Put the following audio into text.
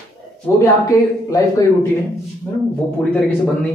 वो भी आपके लाइफ का ही रूटीन है, बराबर, वो पूरी तरीके से बंद नहीं।